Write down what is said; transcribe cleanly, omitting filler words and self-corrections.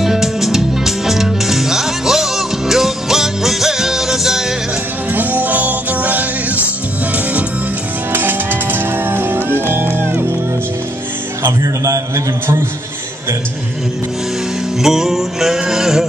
I hope you're quite prepared today on the race. I'm here tonight living proof that.